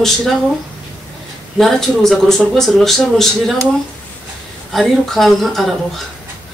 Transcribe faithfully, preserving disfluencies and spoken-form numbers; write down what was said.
Mushiraho naracuruzaga urusho rwose rurasha runshiriraho, arirukanka araroha.